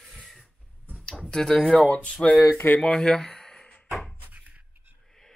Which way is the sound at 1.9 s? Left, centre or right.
Left.